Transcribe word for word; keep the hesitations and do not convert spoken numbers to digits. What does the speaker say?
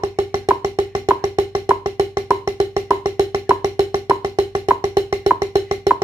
(no speech)